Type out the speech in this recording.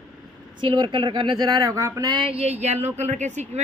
Silver colour का नजर आ रहा होगा आपने, ये येलो कलर के सीक्वेंस।